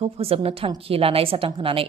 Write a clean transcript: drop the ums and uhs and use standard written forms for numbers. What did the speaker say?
फोजोबनो थांखि लानाय जादों होननानै।